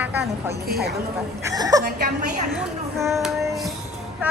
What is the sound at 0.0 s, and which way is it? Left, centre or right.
A woman's voice, centre.